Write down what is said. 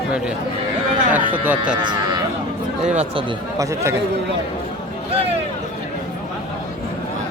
Medium 110 চাচ্ছে এই বাচ্চা দিয়ে পাশের টাকা।